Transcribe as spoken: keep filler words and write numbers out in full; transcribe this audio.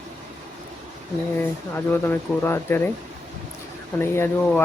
અને આ જુઓ તમે કોરા અત્યારે. અને અહીંયા જો.